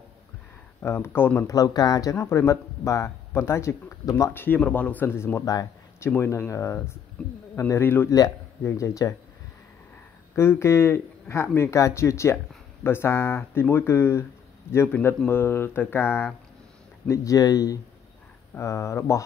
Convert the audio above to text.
កូនមិនផ្លូវការអញ្ចឹងណាប្រិមិត្តបាទប៉ុន្តែជាដំណក់ឈាមរបស់លោកស៊ិនស៊ីសមុទ្រដែរជាមួយនឹងនារីលួចលាក់យើងនិយាយចេះគឺគេហាក់មានការជឿជាក់ដោយសារទី1គឺយើងពិនិត្យមើលទៅការនិយាយរបស់។